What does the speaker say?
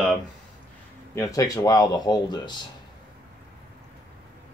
You know, it takes a while to hold this.